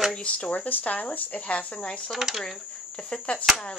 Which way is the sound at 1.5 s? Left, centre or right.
Left.